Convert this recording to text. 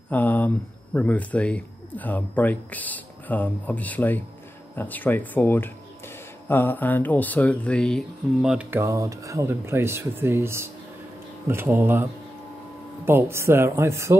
Remove the brakes, obviously, that's straightforward. And also the mudguard held in place with these little bolts there. I thought